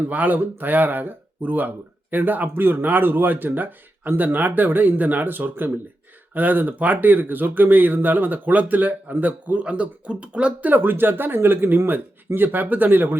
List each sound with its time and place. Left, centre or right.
0.0 s speech: right